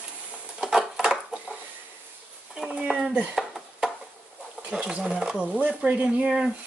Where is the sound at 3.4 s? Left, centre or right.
Centre.